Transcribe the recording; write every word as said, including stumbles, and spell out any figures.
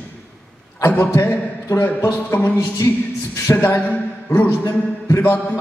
Albo te, które postkomuniści sprzedali różnym prywatnym.